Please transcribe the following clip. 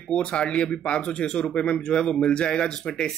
course hardly अभी 500-600 रुपए में जो है वो मिल जाएगा, जिसमें टेस्ट